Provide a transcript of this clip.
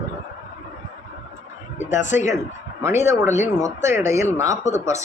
இத்தசைகள் மனித உடலின் மொத்த எடையில் 40%